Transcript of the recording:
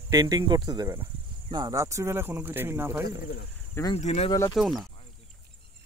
টেন্টিং করতে দেবে না। না, রাত্রিবেলা কোনো কিছুই না ভাই, এবং দিনের বেলাতেও না।